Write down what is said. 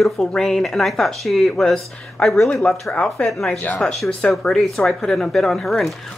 Beautiful Rain, and I thought she was, I really loved her outfit, and I just thought she was so pretty, so I put in a bid on her, and